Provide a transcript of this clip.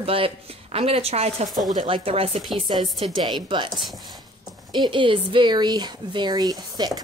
But I'm going to try to fold it like the recipe says today, but it is very, very thick.